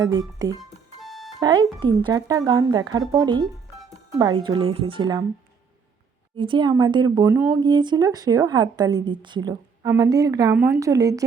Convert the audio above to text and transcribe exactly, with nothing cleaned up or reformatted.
দেখতে। প্রায় তিন চারটা গান দেখার পরেই বাড়ি চলে এসেছিলাম। এই যে আমাদের বনুও গিয়েছিল, সেও হাততালি দিচ্ছিল। আমাদের গ্রাম অঞ্চলে যে।